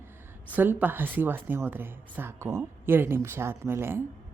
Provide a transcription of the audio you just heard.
ಸ್ವಲ್ಪ ಹಸಿ ವಾಸನೆ ಹೋದರೆ ಸಾಕು. 2 ನಿಮಿಷ ಆದಮೇಲೆ.